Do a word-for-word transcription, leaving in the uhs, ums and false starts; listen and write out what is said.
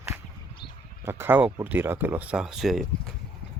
આ ખાવા પૂરતી રાખેલો સાહ છે.